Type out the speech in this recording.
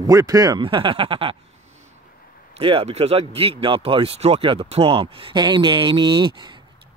Whip him. Yeah, because that geek now probably struck at the prom. Hey, mammy.